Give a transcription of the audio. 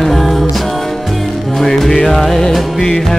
Maybe I'd be happy.